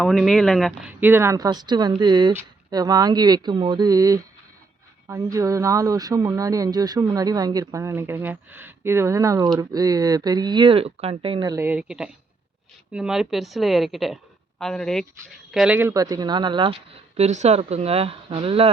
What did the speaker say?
ஒன்றுமே இல்லைங்க. இதை நான் ஃபஸ்ட்டு வந்து வாங்கி வைக்கும்போது 4 வருஷம் முன்னாடி, 5 வருஷம் முன்னாடி வாங்கியிருப்பேன்னு நினைக்கிறேங்க. இது வந்து நான் ஒரு பெரிய கண்டெய்னரில் இறக்கிட்டேன். இந்த மாதிரி பெருசில் இறக்கிட்டேன். அதனுடைய கிளைகள் பார்த்திங்கன்னா நல்லா பெருசாக இருக்குங்க. நல்லா.